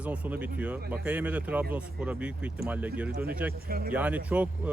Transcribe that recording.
Sezon sonu bitiyor. Nwakaeme de Trabzonspor'a büyük bir ihtimalle geri dönecek. Yani çok